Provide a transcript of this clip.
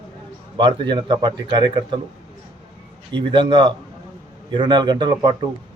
Bharatiya Janata party కార్యకర్తలు ఈ విధంగా 24 గంటల పాటు.